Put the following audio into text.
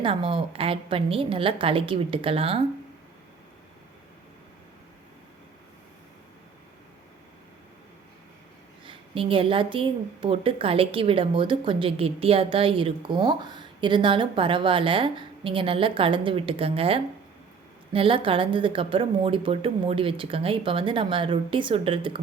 நம்ம ஆட் பண்ணி நல்லா கலக்கி விட்டுக்கலாம். நீங்கள் எல்லாத்தையும் போட்டு கலக்கி விடும்போது கொஞ்சம் கெட்டியாக தான் இருக்கும். இருந்தாலும் பரவாயில்ல, நீங்கள் நல்லா கலந்து விட்டுக்கோங்க. நல்லா கலந்ததுக்கப்புறம் மூடி போட்டு மூடி வச்சுக்கோங்க. இப்போ வந்து நம்ம ரொட்டி சுடுறதுக்கு.